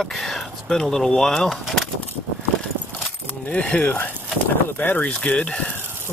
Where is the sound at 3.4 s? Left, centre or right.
Left.